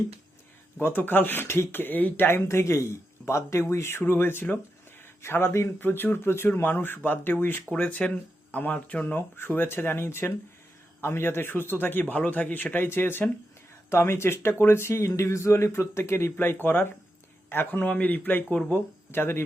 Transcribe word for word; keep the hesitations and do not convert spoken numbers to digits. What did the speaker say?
গতকাল ঠিক এই টাইম থেকেই বার্থডে উইশ শুরু হয়েছিল। সারাদিন প্রচুর প্রচুর মানুষ বার্থডে উইশ করেছেন, আমার জন্য শুভেচ্ছা জানিয়েছেন, আমি যাতে সুস্থ থাকি, ভালো থাকি সেটাই চেয়েছেন। তো আমি চেষ্টা করেছি ইন্ডিভিজুয়ালি প্রত্যেককে রিপ্লাই করার। এখনও আমি রিপ্লাই করব যাদের।